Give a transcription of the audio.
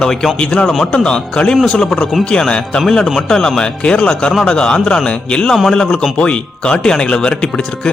வைக்கும். இதனால மட்டும்தான் கலீம்னு சொல்லப்படுற கும்கியான தமிழ்நாடு மட்டும் இல்லாம கேரளா, கர்நாடகா, ஆந்திரான்னு எல்லா மாநிலங்களுக்கும் போய் காட்டு யானைகளை விரட்டி பிடிச்சிருக்கு.